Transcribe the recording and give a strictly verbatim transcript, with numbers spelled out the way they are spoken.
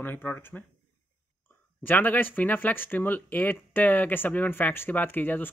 ही products में। जहाँ तक गाइस फिनाफ्लेक्स ट्रिमल एट के सप्लीमेंट फैक्ट्स की बात की जाए तो।